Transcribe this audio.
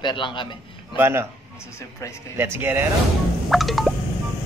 Prepare lang kami. Paano? Masusurprise kayo. Let's get it on.